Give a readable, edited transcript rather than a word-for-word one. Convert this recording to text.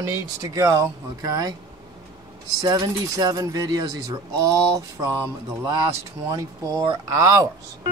Needs to go, okay? 77 videos. These are all from the last 24 hours.